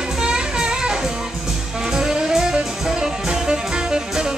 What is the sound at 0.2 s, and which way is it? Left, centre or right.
Music, centre.